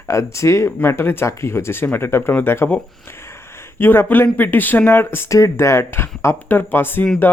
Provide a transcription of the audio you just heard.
যে ম্যাটারে চাকরি হয়েছে সেই ম্যাটারটা আপনারা দেখাবো। Your appellant petitioner state that after passing the